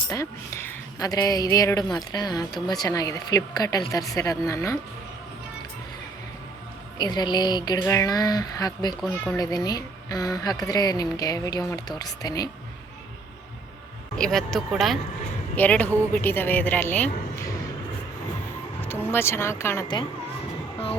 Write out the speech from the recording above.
ಆದರೆ ಇದೆರಡು ಮಾತ್ರ ತುಂಬ ಚೆನ್ನಾಗಿದೆ. ಫ್ಲಿಪ್ಕಾರ್ಟಲ್ಲಿ ತರಿಸಿರೋದು ನಾನು. ಇದರಲ್ಲಿ ಗಿಡಗಳನ್ನ ಹಾಕಬೇಕು ಅಂದ್ಕೊಂಡಿದ್ದೀನಿ. ಹಾಕಿದ್ರೆ ನಿಮಗೆ ವಿಡಿಯೋ ಮಾಡಿ ತೋರಿಸ್ತೇನೆ. ಇವತ್ತು ಕೂಡ ಎರಡು ಹೂವು ಬಿಟ್ಟಿದ್ದಾವೆ ಇದರಲ್ಲಿ. ತುಂಬ ಚೆನ್ನಾಗಿ ಕಾಣುತ್ತೆ.